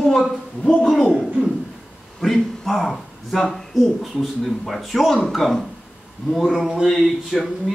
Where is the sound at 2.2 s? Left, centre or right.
Centre.